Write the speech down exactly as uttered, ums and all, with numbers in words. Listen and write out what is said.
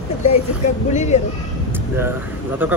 Для этих как гулливеров. Да, зато как.